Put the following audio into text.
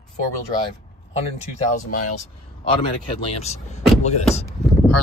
Four-wheel drive, 102,000 miles, automatic headlamps. Look at this.